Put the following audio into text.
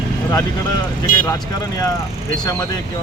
तर अलीकडं जे काही राजकारण या देशामध्ये किंवा